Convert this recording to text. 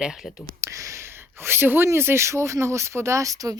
Перегляду. Сьогодні зайшов на господарство.